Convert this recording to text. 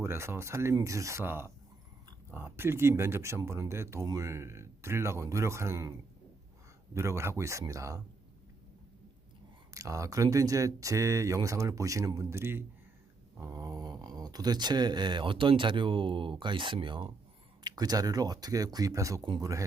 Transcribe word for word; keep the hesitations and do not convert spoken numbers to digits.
그래서 산림기술사 아, 필기 면접시험 보는데 도움을 드리려고 노력하는 노력을 하고 있습니다. 아, 그런데 이제 제 영상을 보시는 분들이 어, 도대체 어떤 자료가 있으며 그 자료를 어떻게 구입해서 공부를 해야